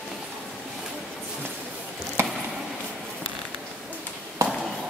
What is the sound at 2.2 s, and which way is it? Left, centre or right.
Chop, right.